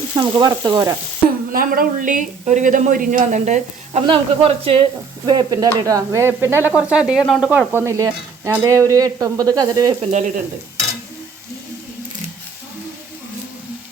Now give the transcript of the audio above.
നമുക്ക് വറുത്ത് കോരാം. നമ്മുടെ ഉള്ളി ഒരുവിധം മൊരിഞ്ഞ് വന്നിട്ടുണ്ട്. അപ്പം നമുക്ക് കുറച്ച് വേപ്പിന്റെ ഇല ഇടാം. വേപ്പിന്റെ ഇല കുറച്ച് അധികം ഇടുന്നതുകൊണ്ട് കുഴപ്പമൊന്നുമില്ല. ഞാൻ ദേ ഒരു 8-9 കതിര് വേപ്പിന്റെ ഇല ഇടുന്നുണ്ട്.